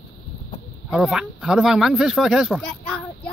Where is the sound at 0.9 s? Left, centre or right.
Centre.